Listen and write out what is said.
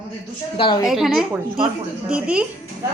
এখানে দিদি।